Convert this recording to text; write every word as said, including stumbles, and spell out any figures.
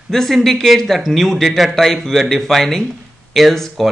This indicates that new data type we are defining, else call.